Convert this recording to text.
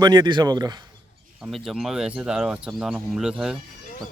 બની હતી સમગ્ર? અમે જમવા બેસે તારો અચંબાનો હુમલો થયો.